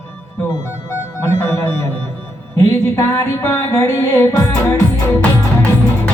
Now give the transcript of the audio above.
તો મને કડલા લઈ આલે. હે જી તારી પાઘડીએ પાઘડીએ પાઘડીએ.